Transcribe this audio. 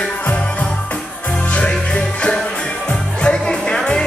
Shake it, Shake it, Kenny.